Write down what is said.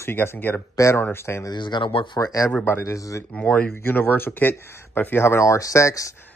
So you guys can get a better understanding. This is going to work for everybody. This is a more universal kit, but if you have an RSX,